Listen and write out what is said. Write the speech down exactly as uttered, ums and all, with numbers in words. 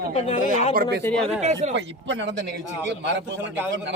அப்புறம் பேசுவோம். இப்ப இப்ப நடந்த நிகழ்ச்சிக்கு மரபு மன்னிப்போம்.